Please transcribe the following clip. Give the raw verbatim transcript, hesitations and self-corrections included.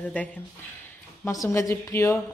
দেখেন মাসুম গাজী প্রিয়।